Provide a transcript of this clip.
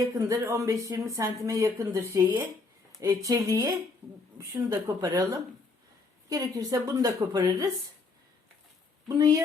Yakındır, 15-20 santime yakındır şeyi, çeliği. Şunu da koparalım. Gerekirse bunu da koparırız. Bunu.